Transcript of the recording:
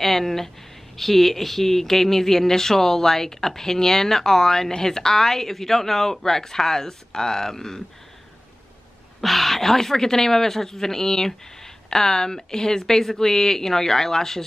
And he gave me the initial like opinion on his eye. If you don't know, Rex has I always forget the name of it, it starts with an E. His basically, you know, your eyelashes.